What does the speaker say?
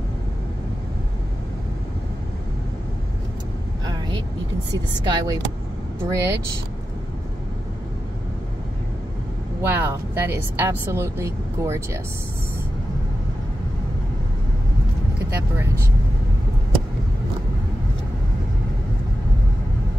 All right, you can see the Skyway Bridge. Wow, that is absolutely gorgeous. Look at that bridge.